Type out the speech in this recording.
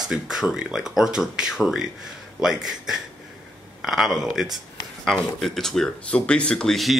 Name Curry, like Arthur Curry, like, I don't know, it's weird. So basically, he